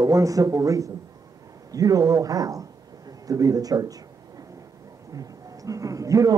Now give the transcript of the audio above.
For one simple reason. You don't know how to be the church. You don't